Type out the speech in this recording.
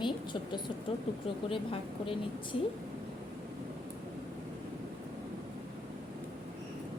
আমি ছোট্ট ছোট্ট টুকরো করে ভাগ করে নিচ্ছি।